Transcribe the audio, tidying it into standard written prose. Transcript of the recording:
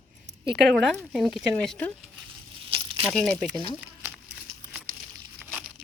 ఇక్కడ కూడా నేను కిచెన్ వేస్ట్ అట్లనే పెట్టిన.